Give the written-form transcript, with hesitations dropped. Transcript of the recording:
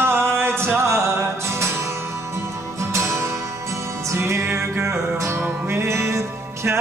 I touch, dear girl with